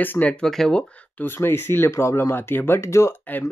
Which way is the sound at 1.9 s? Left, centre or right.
Left.